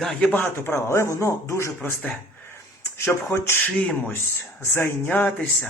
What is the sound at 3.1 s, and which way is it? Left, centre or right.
Speech, left.